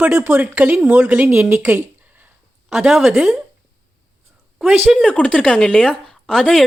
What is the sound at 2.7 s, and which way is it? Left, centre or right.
Speech, centre.